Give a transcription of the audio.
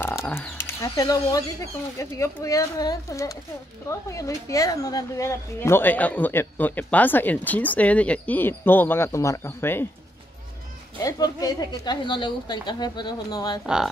Hácelo vos, dice, como que si yo pudiera traer ese trozo, yo lo hiciera, no le anduviera pidiendo. No, lo que pasa, el chiste es de que aquí todos van a tomar café. Es porque dice que casi no le gusta el café, pero eso no va a hacer.